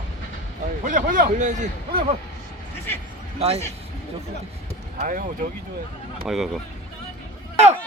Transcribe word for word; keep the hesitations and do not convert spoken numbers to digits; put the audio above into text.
벌려 벌려. 벌려야지. 벌려 벌려. 아이, 저 아유, 저기 줘야지. 아이고, 아이고.